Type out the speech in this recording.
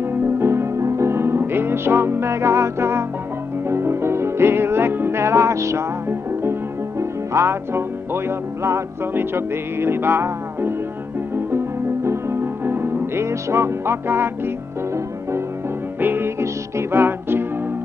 És ha megálltál, kérlek, ne lássál, hát ha olyat látsz, ami csak déli bál. És ha akárki mégis kíváncsi,